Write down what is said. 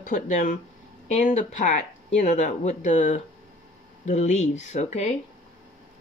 Put them in the pot, you know, with the leaves, okay?